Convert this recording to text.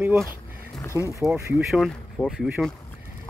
Amigos, es un Ford Fusion, Ford Fusion.